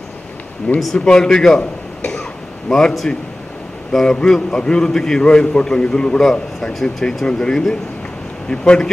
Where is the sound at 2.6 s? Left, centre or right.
Centre.